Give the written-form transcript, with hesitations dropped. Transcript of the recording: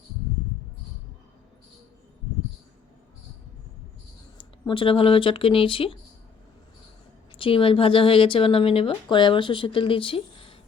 মোচাটা ভালোভাবে চটকে নিয়েছি। চিংড়ি মাছ ভাজা হয়ে গেছে, এবার নামিয়ে নেব। কড়াই আবার সর্ষের তেল দিচ্ছি।